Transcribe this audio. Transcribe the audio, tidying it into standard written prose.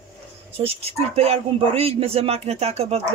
Só que desculpem algum barulho, mas a máquina está acabando.